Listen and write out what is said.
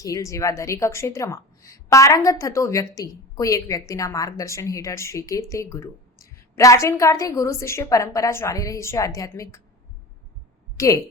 ખેલ જેવા દરેક ક્ષેત્રમાં પારંગત થતો વ્યક્તિ કોઈ એક વ્યક્તિના માર્ગદર્શન હેઠળ શીખે તે ગુરુ. પ્રાચીન કાળથી ગુરુ શિષ્ય પરંપરા ચાલી રહી છે. આધ્યાત્મિક કે